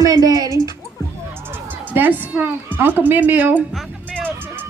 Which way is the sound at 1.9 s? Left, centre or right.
Right.